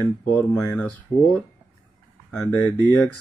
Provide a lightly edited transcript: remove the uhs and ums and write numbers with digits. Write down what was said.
10 power minus 4 and dx.